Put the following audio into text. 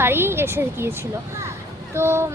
গাড়ি এসে গিয়েছিলো। তো।